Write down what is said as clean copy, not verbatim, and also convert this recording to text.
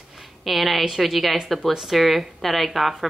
And I showed you guys the blister that I got from